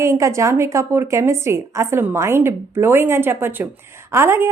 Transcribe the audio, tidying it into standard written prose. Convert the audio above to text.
ఇంకా జాన్వీ కపూర్ కెమిస్ట్రీ అసలు mind blowing అని చెప్పొచ్చు. అలాగే.